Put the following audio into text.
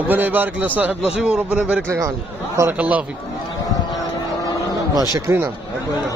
ربنا يبارك لصاحب نصيبه وربنا يبارك لك يا معلم. بارك الله فيك. ما شكرنا.